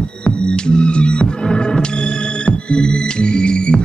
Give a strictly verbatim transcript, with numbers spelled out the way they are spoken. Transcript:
(no speech)